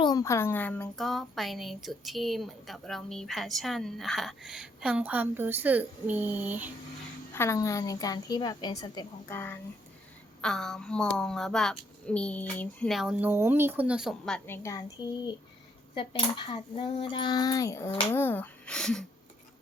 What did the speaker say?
รวมพลังงานมันก็ไปในจุดที่เหมือนกับเรามีpassion นะคะทางความรู้สึกมี พลังงานในการที่แบบเป็น step ของการ มองแล้วแบบมีแนวโน้มมีคุณสมบัติในการที่ จะเป็น partner ได้ เออ